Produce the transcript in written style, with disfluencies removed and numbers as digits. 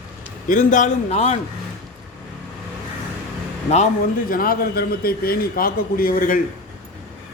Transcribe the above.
இருந்தாலும் நாம் வந்து சனாதன தர்மத்தை பேணி காக்கக்கூடியவர்கள்.